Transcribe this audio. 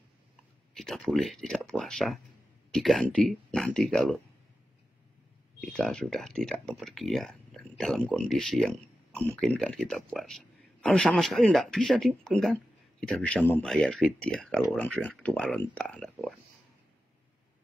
Kita boleh tidak puasa, diganti nanti kalau kita sudah tidak bepergian dan dalam kondisi yang memungkinkan kita puasa. Kalau sama sekali tidak bisa dimungkinkan, kita bisa membayar fidyah kalau orang sudah tua renta, tidak kuat.